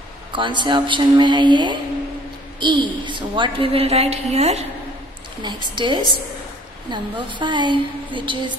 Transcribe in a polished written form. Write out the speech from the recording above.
कौन से ऑप्शन में है ये? E. So what we will write here? Next is number 5, which is